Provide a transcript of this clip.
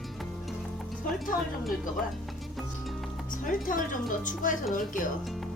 설탕을 좀 넣을까봐 설탕을 좀 더 추가해서 넣을게요.